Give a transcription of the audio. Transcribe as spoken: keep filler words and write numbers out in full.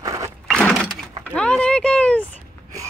Oh, there it goes.